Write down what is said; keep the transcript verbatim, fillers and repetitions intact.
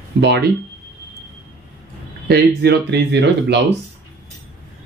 Body eight zero three zero இது blouse.